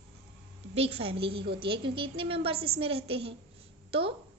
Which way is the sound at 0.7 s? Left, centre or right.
Right.